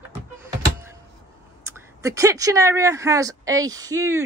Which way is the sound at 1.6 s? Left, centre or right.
Centre.